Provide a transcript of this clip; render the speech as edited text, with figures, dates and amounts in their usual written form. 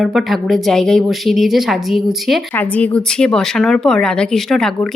পর ঠাকুরের জায়গায় বসিয়ে দিয়েছে, সাজিয়ে গুছিয়ে বসানোর পর রাধাকৃষ্ণ ঠাকুরকে।